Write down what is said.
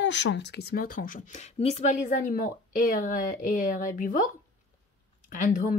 Tranchantes، كيسميو tranchantes. بالنسبة les animaux herbivores عندهم.